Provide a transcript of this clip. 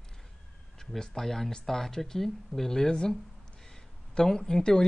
Deixa eu ver se está yarn start aqui, beleza. Então, em teoria,